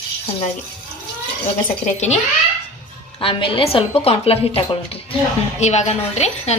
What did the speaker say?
ಹಾಗಾಗಿ ಇವಾಗ ಸಕ್ಕರೆ ಹಾಕೀನಿ. ಆಮೇಲೆ ಸ್ವಲ್ಪ ಕಾರ್ನ್ಫ್ಲವರ್ ಹಿಟ್ಟು ಹಾಕೊಳ್ಳೋಣ್ರಿ. ಇವಾಗ ನೋಡ್ರಿ, ನಾನು.